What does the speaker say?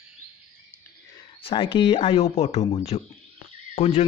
Saiki ayo padha munjuk. Kunjung.